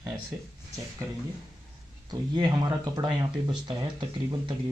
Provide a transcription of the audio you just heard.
ऐसे चेक करेंगे तो ये हमारा कपड़ा यहाँ पे बचता है तकरीबन